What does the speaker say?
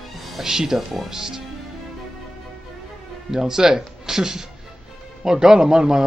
Ashita Forest. You don't say. Oh god, I'm on my